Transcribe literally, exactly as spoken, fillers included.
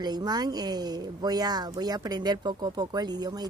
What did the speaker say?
Suleimán, eh, voy a, voy a aprender poco a poco el idioma.